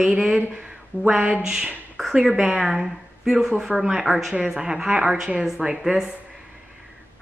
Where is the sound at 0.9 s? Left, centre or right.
Left.